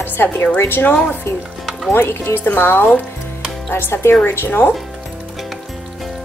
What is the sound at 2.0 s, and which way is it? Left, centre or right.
A woman's voice, left.